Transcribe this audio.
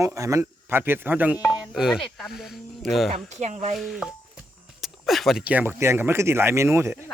ให้มันผัดเผ็ดเขาจัง แม่น เออ บ่ได้ตำเดี๋ยวนี้ เออ ตำเคียงไว้ ว่าสิแกงบักแตงกับมันคือสิหลายเมนูแท้